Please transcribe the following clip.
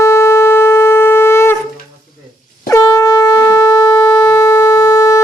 নমস্তুতে।